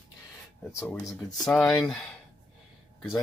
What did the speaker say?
That's always a good sign, because I